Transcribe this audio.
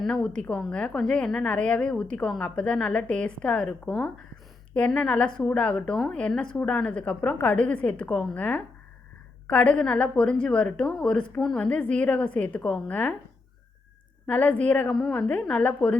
எண்ணெய் ஊற்றிக்கோங்க. கொஞ்சம் எண்ணெய் நிறையாவே ஊற்றிக்கோங்க, அப்போ தான் நல்லா டேஸ்ட்டாக இருக்கும். எண்ணெய் நல்லா சூடாகட்டும். எண்ணெய் சூடானதுக்கப்புறம் கடுகு சேர்த்துக்கோங்க. கடுகு நல்லா பொரிஞ்சு வரட்டும். ஒரு ஸ்பூன் வந்து ஜீரகம் சேர்த்துக்கோங்க. நல்லா ஜீரகமும் வந்து நல்லா பொரிஞ்சு.